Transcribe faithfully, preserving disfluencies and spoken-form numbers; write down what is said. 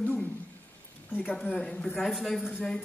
Doen. Ik heb uh, in het bedrijfsleven gezeten.